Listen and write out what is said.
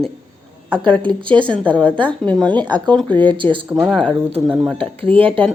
అక్కడ క్లిక్ చేసిన తర్వాత మిమ్మల్ని అకౌంట్ క్రియేట్ చేసుకోమని అడుగుతుందన్నమాట. Create an.